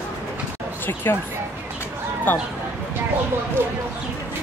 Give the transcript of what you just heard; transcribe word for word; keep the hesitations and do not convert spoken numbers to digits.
Çekiyor musun? Tamam.